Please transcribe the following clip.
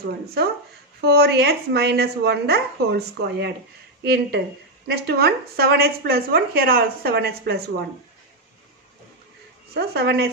1. So 4x minus 1 the whole squared into next one 7x plus 1, here also 7x plus 1. So 7x.